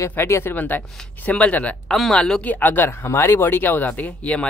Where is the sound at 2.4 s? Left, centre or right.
Left.